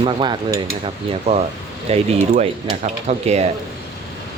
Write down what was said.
มากๆเลยนะครับเฮียก็ใจดีด้วยนะครับเท่าแก่